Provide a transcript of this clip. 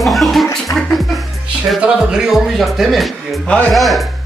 Her tarafı gri olmayacak değil mi? Hayır hayır.